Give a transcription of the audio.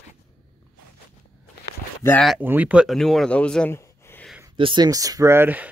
That, when we put a new one of those in, this thing spread.